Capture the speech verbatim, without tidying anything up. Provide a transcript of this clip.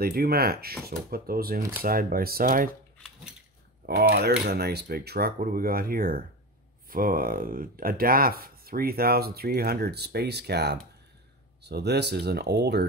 They do match, so we'll put those in side by side. Oh, there's a nice big truck. What do we got here? A D A F three thousand three hundred Space Cab. So this is an older